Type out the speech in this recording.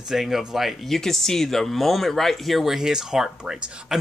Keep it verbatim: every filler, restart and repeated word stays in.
Thing of like, you can see the moment right here where his heart breaks.